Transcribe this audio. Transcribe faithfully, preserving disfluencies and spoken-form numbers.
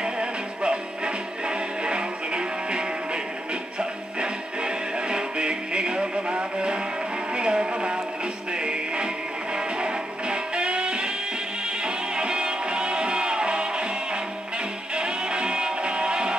Is rough, because the new king made it tough. And he'll be king of the mountain, king of the mountain to stay.